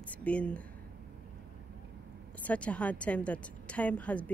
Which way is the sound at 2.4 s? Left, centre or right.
Centre.